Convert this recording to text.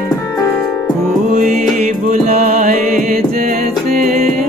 कोई बुलाए जैसे।